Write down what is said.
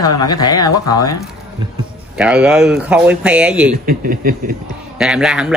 Thôi mà cái thẻ quốc hội á. Trời ơi, khôi khoe cái gì. Làm ra không.